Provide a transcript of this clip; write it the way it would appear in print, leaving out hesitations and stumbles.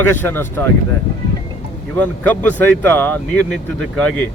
ಭಾಗಶಃ ನಷ್ಟ ಆಗಿದೆ. ಇವನ್ ಕಬ್ಬು ಸಹಿತ ನೀರು ನಿಂತಿದ್ದಕ್ಕಾಗಿ.